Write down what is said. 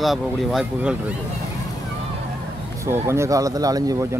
போகக்கூடிய வாய்ப்புகள் இருக்குது. ஸோ கொஞ்ச காலத்தில் அழிஞ்சு போச்சு.